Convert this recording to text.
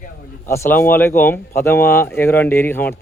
আসসালামু আলাইকুম, Fatema agro and dairy খামার।